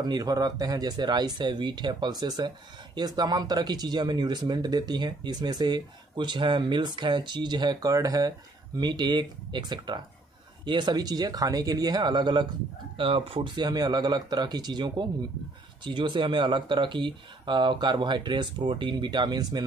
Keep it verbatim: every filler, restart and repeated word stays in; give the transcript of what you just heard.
निर्भर रहते हैं, जैसे राइस है, वीट है, पल्सेस है। ये तमाम तरह की चीज़ें हमें न्यूरिशमेंट देती हैं। इसमें से कुछ है मिल्क है, चीज़ है, कर्ड है, meet, egg etcetera. ये सभी चीज़ें खाने के लिए हैं। अलग अलग फूड से हमें अलग अलग तरह की चीज़ों को चीज़ों से हमें अलग तरह की carbohydrates, protein, vitamins, minerals.